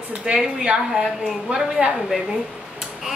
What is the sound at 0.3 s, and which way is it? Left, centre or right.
A woman's voice, right.